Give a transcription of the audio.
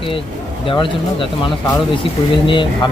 দেওয়ার জন্য, যাতে মানুষ আরও বেশি পরিবেশ নিয়ে ভাবে।